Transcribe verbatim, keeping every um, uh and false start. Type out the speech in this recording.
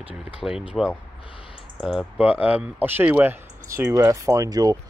Do the clean as well. Uh, but um, I'll show you where to uh, find your